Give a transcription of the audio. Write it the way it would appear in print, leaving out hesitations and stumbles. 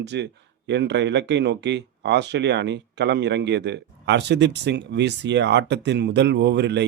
என்ற இலக்கை நோக்கி ஆஸ்திரேலிய அணி களம் இறங்கியது. அர்ஷதீப் சிங் வீசிய ஆட்டத்தின் முதல் ஓவரிலேயே.